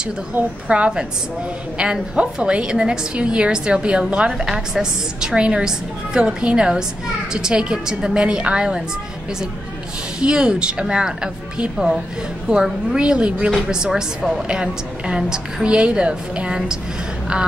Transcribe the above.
To the whole province. And hopefully in the next few years there'll be a lot of Access trainers, Filipinos, to take it to the many islands. There's a huge amount of people who are really, really resourceful and creative and